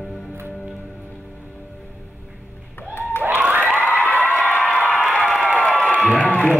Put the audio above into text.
Yeah.